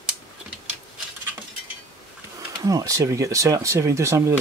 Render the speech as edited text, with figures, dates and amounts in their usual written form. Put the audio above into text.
Alright, see if we can get this out and see if we can do something with